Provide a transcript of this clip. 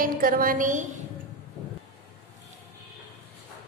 કરવાની.